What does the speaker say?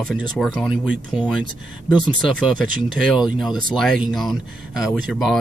And just work on any weak points, build some stuff up that you can tell, you know, that's lagging on with your body.